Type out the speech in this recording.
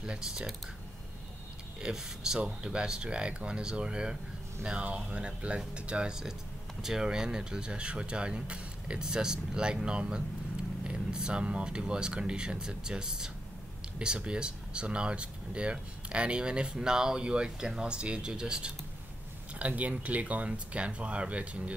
Let's check if so. The battery icon is over here. Now when I plug the charger in, it will just show charging. It's just like normal. In some of the worst conditions it just disappears. So now it's there, and even if now you cannot see it, you just again click on scan for hardware changes.